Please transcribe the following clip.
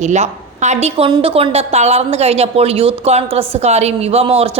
ഇല്ല. അടി കൊണ്ട് കൊണ്ട് തളർന്നു കഴിഞ്ഞപ്പോൾ യൂത്ത് കോൺഗ്രസ്സുകാരും യുവമോർച്ച.